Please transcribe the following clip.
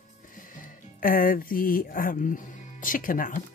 the chicken out.